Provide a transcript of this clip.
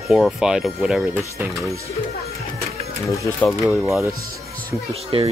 Horrified of whatever this thing is. And there's just a really lot of super scary.